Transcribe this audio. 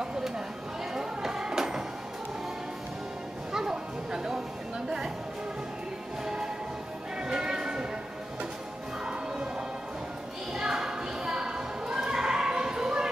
Hallå? Hallå, är någon där?